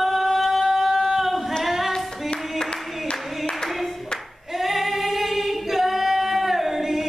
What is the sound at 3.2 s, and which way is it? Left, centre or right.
Clapping, centre.